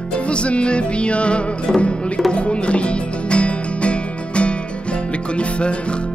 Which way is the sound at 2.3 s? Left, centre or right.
Left.